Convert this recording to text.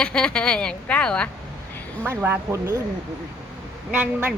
อย่างเจ้าวะ มันว่าคนอื่น นั่นมัน